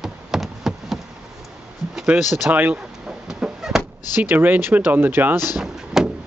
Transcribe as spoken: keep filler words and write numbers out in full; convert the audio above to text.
Versatile seat arrangement on the Jazz.